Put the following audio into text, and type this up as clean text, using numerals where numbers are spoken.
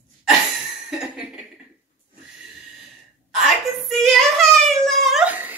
I can see a halo.